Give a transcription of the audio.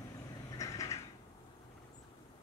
(no speech)